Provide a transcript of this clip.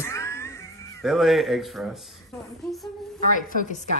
They lay eggs for us. All right, focus, guys.